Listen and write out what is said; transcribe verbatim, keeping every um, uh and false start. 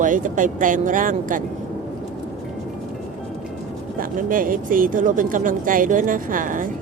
วยจะไปแปลงร่างกัน ฝากแม่แม่ FC ทั่วโลกเป็นกำลังใจด้วยนะคะ